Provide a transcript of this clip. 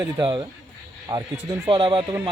দিতে হবে। আর কিছুদিন পর আবার তখন।